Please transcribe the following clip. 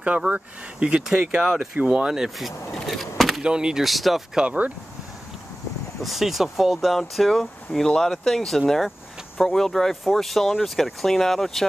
Cover you could take out if you want, if you don't need your stuff covered. The seats will fold down too. You need a lot of things in there. Front wheel drive, 4 cylinders, got a clean auto check.